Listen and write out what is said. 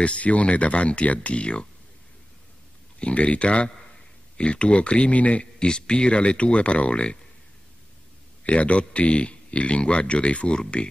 Confessione davanti a Dio. In verità, il tuo crimine ispira le tue parole e adotti il linguaggio dei furbi.